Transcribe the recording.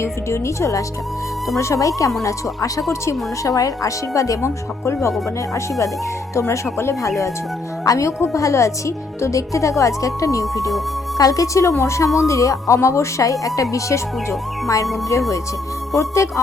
Video নিয়ে চলে আসলাম। তোমরা সবাই কেমন আছো? আশা করছি মনসা মায়ের আশীর্বাদ এবং সকল ভগবানের আশীর্বাদে তোমরা সকলে ভালো আছো। আমিও খুব ভালো আছি। তো দেখতে থাকো আজকে একটা নিউ ভিডিও। কালকে ছিল মনসা মন্দিরে অমাবস্যায় একটা বিশেষ পুজো মায়ের মন্দিরে হয়েছে। প্রত্যেক